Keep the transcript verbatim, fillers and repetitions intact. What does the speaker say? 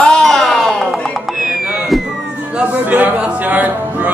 Wow! Lover boy ba? Si Heart.